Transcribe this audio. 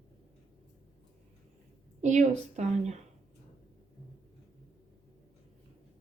І остання.